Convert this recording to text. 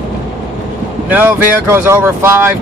No vehicles over 5